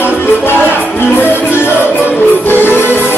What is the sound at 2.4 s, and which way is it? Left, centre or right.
Music, left.